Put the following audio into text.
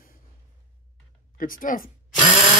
Good stuff.